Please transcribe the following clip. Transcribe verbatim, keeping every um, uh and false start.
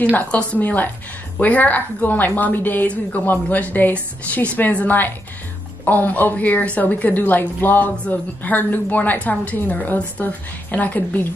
She's not close to me. Like with her, I could go on like mommy dates. We could go mommy lunch dates. She spends the night um over here, so we could do like vlogs of her newborn nighttime routine or other stuff, and I could be.